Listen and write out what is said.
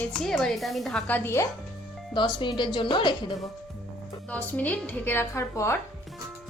এবার এটা আমি ঢাকা দিয়ে 10 মিনিটের জন্য রেখে দেবো। 10 মিনিট ঢেকে রাখার পর।